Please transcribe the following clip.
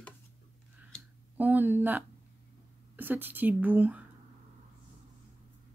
On a ce petit hibou.